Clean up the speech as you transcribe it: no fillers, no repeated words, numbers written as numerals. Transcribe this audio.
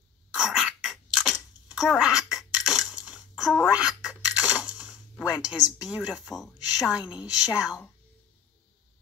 Crack, crack, crack went his beautiful, shiny shell.